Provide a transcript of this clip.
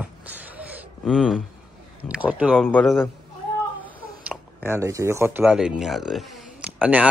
कस्तो लाउनु पऱ्यो त यहाँ रहेछ यो, कस्तो लाएर हिँड्ने आज। अनि।